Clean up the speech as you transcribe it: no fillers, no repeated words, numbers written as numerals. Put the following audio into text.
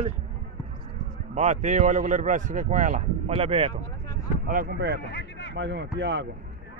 Bateu, olha o goleiro Brasil fica com ela. Olha Beto. Olha com o Beto. Mais um, Thiago.